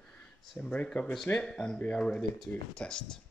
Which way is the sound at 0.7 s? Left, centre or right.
Left.